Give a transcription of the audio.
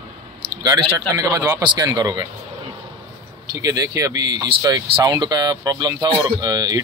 गाड़ी स्टार्ट करने के बाद वापस स्कैन करोगे, ठीक है। देखिए अभी इसका एक साउंड का प्रॉब्लम था और।